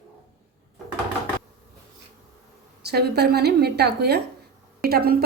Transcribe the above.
चवीप्रमाणे मीठ टाकूया. मीठ आपण.